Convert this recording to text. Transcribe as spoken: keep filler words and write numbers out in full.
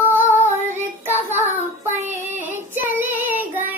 और कहाँ पर चले गए।